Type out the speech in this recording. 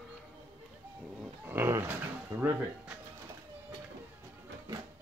Terrific.